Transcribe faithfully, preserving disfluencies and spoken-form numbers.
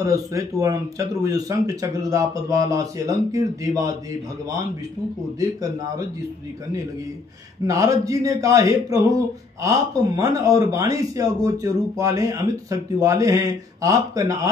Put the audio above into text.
श्वेतवर्णम चतुर्भुज शंख चक्र गदा पद्माला से अलंकृत देवादेव भगवान विष्णु को देखकर नारद जी स्तुति करने लगे। नारद जी ने कहा, हे प्रभु, आप मन और वाणी से अगोचर रूप वाले, अमित शक्ति वाले हैं। आपका।